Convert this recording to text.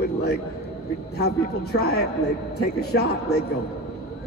Would like, we'd have people try it, and they'd take a shot, and they'd go,